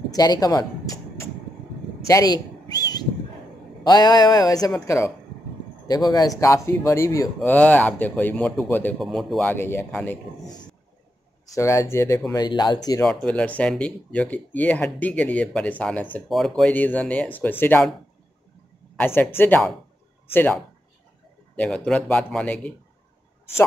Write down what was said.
Cherry come on, cherry, ओए ओए ओए ऐसे मत करो। देखो गाइस काफ़ी बड़ी भी, आप देखो ये मोटू को देखो, मोटू आ गई है खाने के लिए। सो गाइस ये देखो मेरी लालची रॉटवेलर सैंडी, जो कि ये हड्डी के लिए परेशान है सिर्फ, और कोई रीज़न नहीं है इसको। Sit down, I said sit down, sit down. देखो तुरंत बात मानेगी।